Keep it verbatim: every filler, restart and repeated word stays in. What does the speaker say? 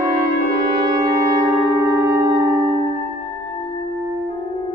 (no speech)